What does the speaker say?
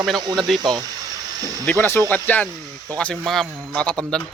Kami ng una dito. Hindi ko nasukat yan. Ito kasi mga matatandang.